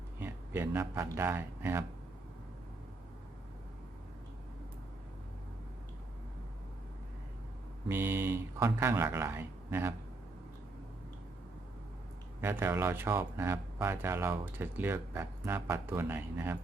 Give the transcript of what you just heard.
เนี่ยเปลี่ยนหน้าปัดได้นะครับ มีค่อนข้างหลากหลายนะครับ แล้วแต่เราชอบนะครับว่าเราจะเลือกแบบหน้าปัดตัวไหนนะครับ